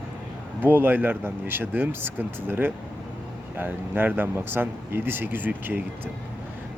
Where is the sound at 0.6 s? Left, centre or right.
Right.